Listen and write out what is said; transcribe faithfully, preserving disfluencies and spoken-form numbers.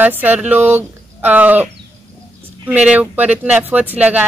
Sir लोग आ, मेरे ऊपर इतना एफर्ट्स लगाए।